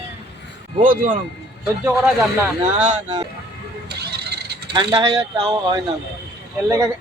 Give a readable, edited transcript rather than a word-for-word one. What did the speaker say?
বহুত গরম। সহ্য করা যান না। না না, ঠান্ডা হয়ে তাও হয় না। এর লেগে।